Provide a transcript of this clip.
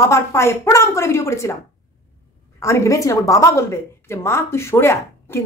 বাবার পায়ে প্রণাম করে ভিডিও করেছিলাম। আমি ভেবেছিলাম ওর বাবা বলবে যে মা তুই সরে আয়, কিন্তু।